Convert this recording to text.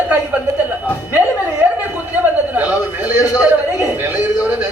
ಅದಕ್ಕಾಗಿ ಬಂದದ್ದಲ್ಲ, ಮೇಲೆ ಮೇಲೆ ಏರ್ಬೇಕು ಅಂತಲೇ ಬಂದದ್ದು ನಾನು. ಕೆಲವು ಮೇಲೆ ಏರಿದವರೇ ಇಷ್ಟರವರೆಗೆ ಮೇಲೆ ಏರಿದವರೇ.